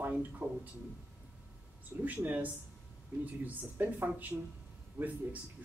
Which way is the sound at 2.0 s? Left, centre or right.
Right.